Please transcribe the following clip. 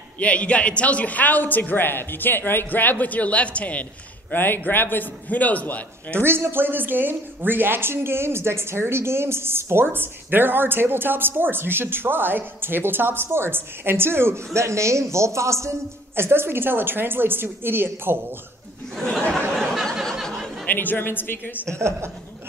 Yeah, you got. It tells you how to grab. You can't, right? Grab with your left hand, right? Grab with who knows what. Right? The reason to play this game, reaction games, dexterity games, sports, there are tabletop sports. You should try tabletop sports. And two, that name, Vollpfosten, as best we can tell, it translates to idiot pole. Any German speakers?